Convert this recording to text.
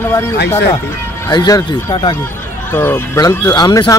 Eicher थी। टाटा की। तो भिड़ंत आमने सामने।